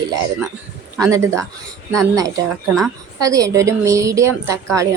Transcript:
ഇല്ലായിരുന്നു. എന്നിട്ട് ഇതാ നന്നായിട്ട് ഇളക്കണം. അത് കഴിഞ്ഞിട്ട് ഒരു മീഡിയം തക്കാളി.